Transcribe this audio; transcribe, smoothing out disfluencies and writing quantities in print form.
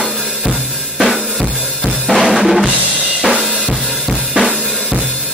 (no speech)